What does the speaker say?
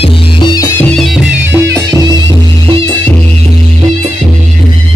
(no speech)